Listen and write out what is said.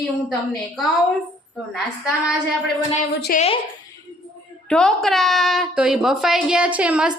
હું તમને કહું તો નાસ્તામાં આજે આપણે બનાવ્યું છે ઢોકળા. તો એ બફાઈ ગયા છે મસ્ત.